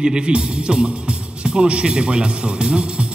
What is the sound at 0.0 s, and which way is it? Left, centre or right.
A woman's voice, right.